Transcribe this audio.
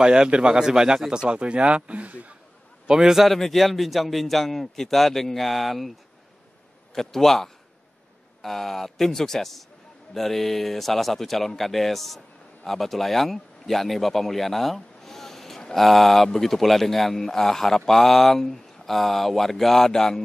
Pak Yan, terima kasih banyak atas waktunya. Pemirsa, demikian bincang-bincang kita dengan ketua tim sukses dari salah satu calon kades Batulayang, yakni Bapak Mulyana. Begitu pula dengan harapan warga dan